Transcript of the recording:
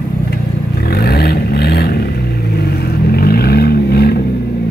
(no speech)